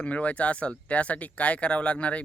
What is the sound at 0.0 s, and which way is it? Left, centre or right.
Speech, left.